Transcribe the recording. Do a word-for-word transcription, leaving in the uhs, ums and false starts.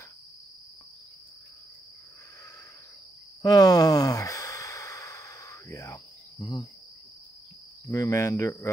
Uh, yeah. Mm-hmm. Reminder.